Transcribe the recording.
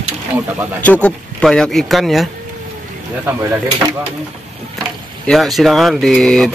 Mau dapat lagi. Cukup banyak ikan ya. Ya tambah lagi udah Bang. Ya silakan di.